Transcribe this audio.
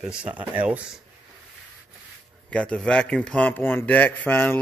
And something else. Got the vacuum pump on deck finally.